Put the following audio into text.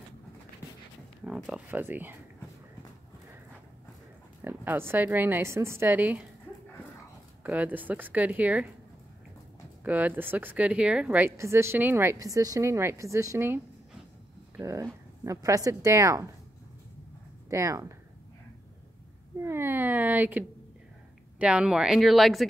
Now it's all fuzzy. And outside rein, nice and steady. Good, this looks good here. Good, this looks good here. Right positioning, right positioning, right positioning. Good. Now press it down. Down. Yeah, you could down more. And your legs